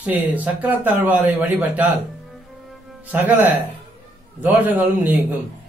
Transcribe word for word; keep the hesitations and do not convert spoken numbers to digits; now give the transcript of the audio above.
ஸ்ரீ சக்கரத்தாழ்வாரை வழிபட்டால் சகல தோஷங்களும் நீங்கும்.